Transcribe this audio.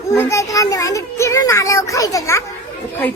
मी काय खांदे म्हणजे चिरून आल्यावर खायचं का? खायचं.